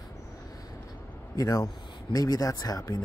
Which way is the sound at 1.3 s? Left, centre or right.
Left.